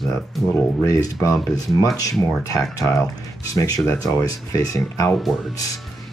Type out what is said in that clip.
The little raised bump is much more tactile. Just make sure that's always facing outwards.